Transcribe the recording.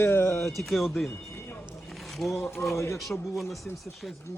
Тільки один. Бо якщо було на 76.